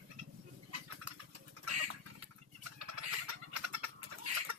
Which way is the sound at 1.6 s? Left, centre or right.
Right.